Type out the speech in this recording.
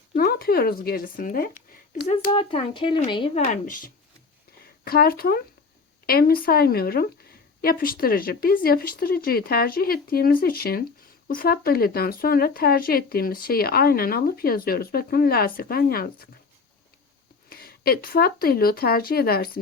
Ne yapıyoruz gerisinde? Bize zaten kelimeyi vermiş. Karton, M'i saymıyorum. Yapıştırıcı. Biz yapıştırıcıyı tercih ettiğimiz için ufaddili'den sonra tercih ettiğimiz şeyi aynen alıp yazıyoruz. Bakın lasikan yazdık. Tufaddilu tercih edersin.